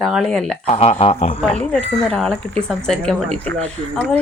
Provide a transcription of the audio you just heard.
ആളെയല്ല. പള്ളീന്റെ അടുത്തുനിന്ന് ഒരാളെ കിട്ടി സംസാരിക്കാൻ വേണ്ടിയിട്ട്. അവർ.